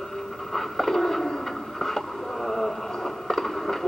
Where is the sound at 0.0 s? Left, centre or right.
Centre.